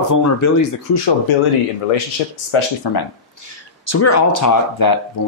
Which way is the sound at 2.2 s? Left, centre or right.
Left.